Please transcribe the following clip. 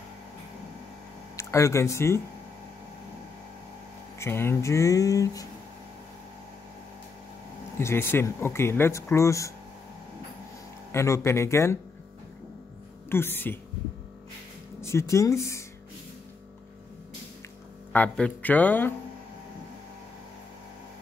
As you can see, change it is the same. Okay, let's close and open again to see. Settings, aperture.